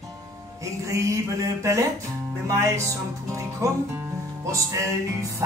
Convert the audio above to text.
En gribende ballet med mig som publikum, hvor stadig ny.